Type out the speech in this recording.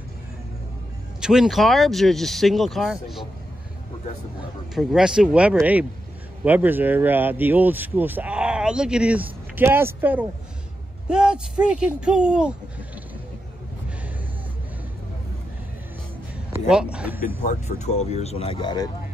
Twin carbs or just single carb? Single. Progressive Weber. Progressive Weber. Hey, Webers are the old school. Oh, look at his gas pedal. That's freaking cool. Well, it'd been parked for 12 years when I got it.